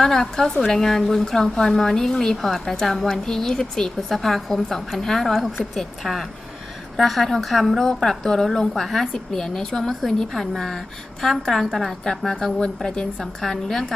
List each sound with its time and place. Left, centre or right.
0.0 s a woman's voice: centre